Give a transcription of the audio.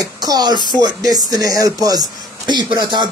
Call forth destiny helpers, people that are